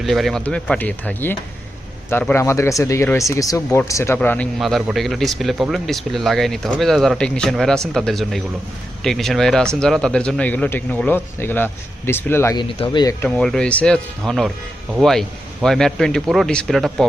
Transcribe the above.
ডেলিভারির মাধ্যমে পাঠিয়ে থাকি। তারপরে আমাদের কাছে এদিকে রয়েছে কিছু board set up running motherboard, এগুলো display problem, display লাগাই নিতে হবে। যারা যারা টেকনিশিয়ান ভাইরা আছেন তাদের জন্য এগুলো, টেকনিশিয়ান ভাইরা আছেন যারা তাদের জন্য এগুলো টেকনোগুলো, এগুলা ডিসপ্লে লাগিয়ে নিতে হবে। এই একটা মোবাইল রয়েছে Honor Huawei mat 20 pro, ডিসপ্লেটা।